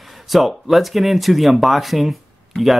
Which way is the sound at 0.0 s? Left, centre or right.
Centre.